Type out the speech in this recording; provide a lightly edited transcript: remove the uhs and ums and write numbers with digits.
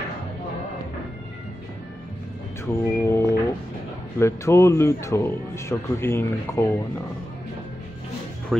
と、レトルト食品コーナー。